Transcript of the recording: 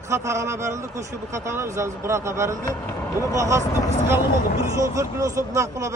Katagana berildi, Qo'shko'pir Katagana bizamiz brata berildi. Buni bahosi qiziqarli bo'ldi. 114 million so'm naqd pul.